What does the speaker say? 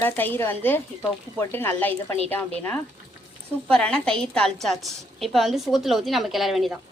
தயிர் வந்து இப்போ உப்பு போட்டு நல்லா இது பண்ணிட்டோம் அப்படின்னா சூப்பரான தயிர் தாளிச்சாச்சு. இப்போ வந்து சோத்துல ஊற்றி நம்ம கிளற வேண்டியதான்.